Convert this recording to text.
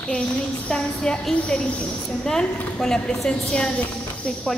En una instancia interinstitucional con la presencia de